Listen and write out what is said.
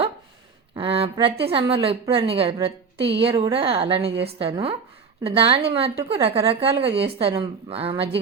ప్రతి సమ్మర్లో, ఇప్పుడని కాదు, ప్రతి ఇయర్ కూడా అలానే చేస్తాను. దాన్ని మట్టుకు రకరకాలుగా చేస్తాను. మజ్జిగ.